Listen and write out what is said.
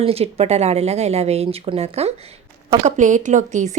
చిట్పటాలు ఆడేలాగా ఇలా వేయించుకున్నాక ఒక ప్లేట్లోకి తీసి.